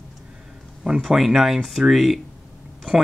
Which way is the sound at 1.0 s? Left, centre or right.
Centre.